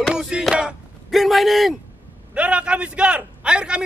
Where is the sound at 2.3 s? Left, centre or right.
Right.